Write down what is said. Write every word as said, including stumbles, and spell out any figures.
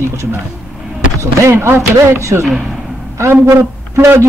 Equal to nine. So then after that, excuse me, I'm gonna plug.